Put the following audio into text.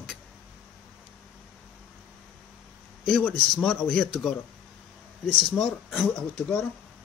إيه هو الاستثمار أو هي التجارة؟ الاستثمار أو التجارة.